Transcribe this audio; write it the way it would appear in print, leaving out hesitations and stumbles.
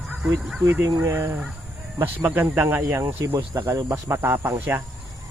Pwedeng mas maganda nga yung sibuyas Tagalog, mas matapang siya.